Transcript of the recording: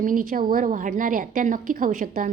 जमिनीच्या वर वाढणाऱ्या त्या नक्की खाऊ शकता.